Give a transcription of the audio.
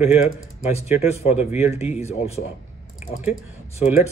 Here my status for the VLT is also up. Okay, so let's